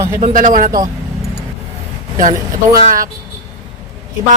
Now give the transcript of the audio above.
Itong dalawa na to. Yan, itong iba.